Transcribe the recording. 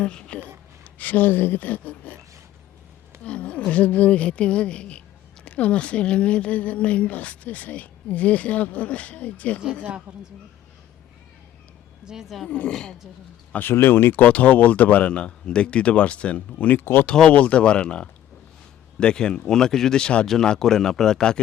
একটু সহযোগিতা করবেন। আমার ওষুধ বড়ি খাইতে পারি, আমার ছেলে মেয়েদের জন্য আমি বাঁচতে চাই। যে যা পারে সাহায্য করে। যে যা পারেন সাহায্য করেন। আসলে উনি কথাও বলতে পারে না, দেখতেই তো পারছেন উনি কথাও বলতে পারে না। দেখেন, ওনাকে যদি সাহায্য না করেন আপনারা কাকে?